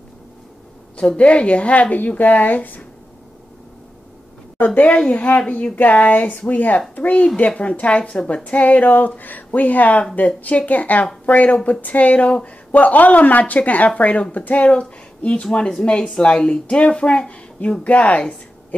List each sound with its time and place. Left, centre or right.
0.9 s speech: left
4.6 s speech: left
12.7 s speech: left
15.4 s speech: centre